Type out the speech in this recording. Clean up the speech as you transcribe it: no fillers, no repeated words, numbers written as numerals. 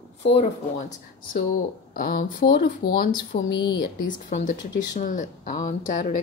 Four of Wands. So Four of Wands for me, at least from the traditional tarot.